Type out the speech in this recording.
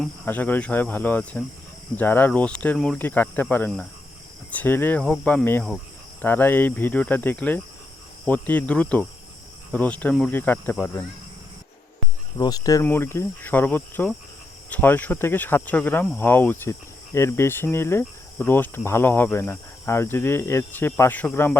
আশা করি সবাই ভালো আছেন। যারা রোস্টের মুরগি কাটতে পারেন না, ছেলে হোক বা মেয়ে হোক, তারা এই ভিডিওটা দেখলে অতি দ্রুত রোস্টের মুরগি কাটতে পারবেন। রোস্টের মুরগি সর্বোচ্চ 600 থেকে 700 গ্রাম হওয়া উচিত। এর বেশি নিলে রোস্ট ভালো হবে না। আর যদি এর চেয়ে 500 গ্রাম।